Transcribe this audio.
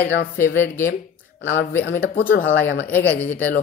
এটা আমার favourite game, মানে আমি এটা প্রচুর ভালো লাগে আমার। এই গাইজ, যেটা হলো।